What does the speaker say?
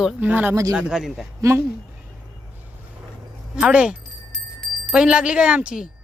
मला म्हणजे लात घालीन काय? मग आवडे पैन लागली काय आमची?